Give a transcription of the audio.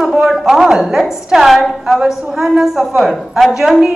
Aboard all. Let's start our Suhana Safar, our journey